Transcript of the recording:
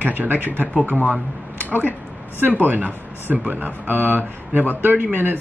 Catch electric type Pokemon. Okay, simple enough, simple enough. In about 30 minutes,